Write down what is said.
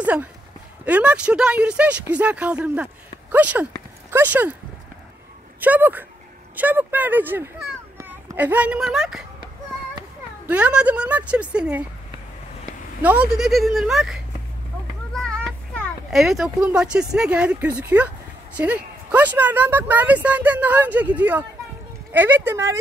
Kızım. Irmak şuradan yürüsene şu güzel kaldırımdan. Koşun. Koşun. Çabuk. Çabuk Merveciğim. Efendim Irmak? Duyamadım Irmak'cığım seni. Ne oldu, ne dedin Irmak? Okula az kaldı. Evet, okulun bahçesine geldik gözüküyor. Şimdi koş Merve'm, bak Merve senden daha önce gidiyor. Evet de Merve.